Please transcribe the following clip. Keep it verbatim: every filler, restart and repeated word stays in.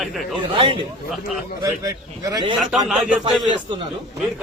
ఇది రాయండి. నేను చట్టం నాకు చెప్తే ఫైల్ చేస్తున్నాను. మీరు.